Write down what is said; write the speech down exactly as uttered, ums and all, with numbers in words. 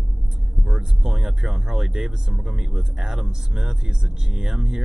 We're just pulling up here on Harley Davidson. We're gonna meet with Adam Smith. He's the G M here.